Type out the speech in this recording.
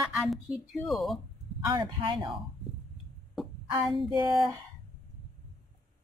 And T2 on the panel. And.